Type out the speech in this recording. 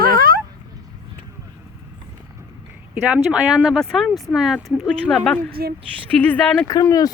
İremcim ayağına basar mısın hayatım? Uçla bak. Filizlerini kırmıyorsun.